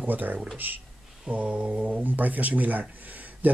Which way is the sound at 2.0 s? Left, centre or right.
Right.